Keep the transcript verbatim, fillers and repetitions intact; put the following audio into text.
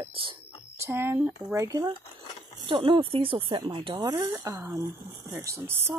ten regular. Don't know if these will fit my daughter. Um, there's some socks.